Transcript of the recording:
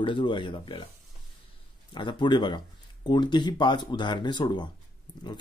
एवढे जुळवायचे आपल्याला. आता पुढे बघा, कोणतीही 5 उदाहरणे सोडवा.